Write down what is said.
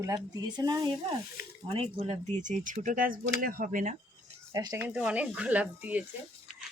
গোলাপ দিয়েছে না এবার, অনেক গোলাপ দিয়েছে। এই ছোটো গাছ বললে হবে না, গাছটা কিন্তু অনেক গোলাপ দিয়েছে।